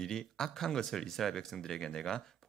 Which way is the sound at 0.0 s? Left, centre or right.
Centre.